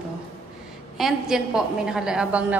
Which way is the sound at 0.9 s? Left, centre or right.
Centre.